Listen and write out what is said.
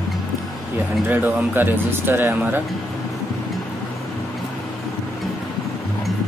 ये 100 ओम का रेजिस्टर है हमारा।